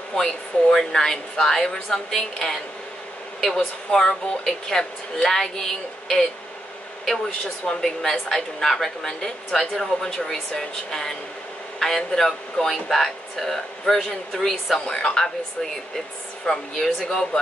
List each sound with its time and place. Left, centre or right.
0.1 s speech: centre
7.8 s speech: centre
15.0 s speech: centre
16.4 s speech: centre
17.0 s speech: centre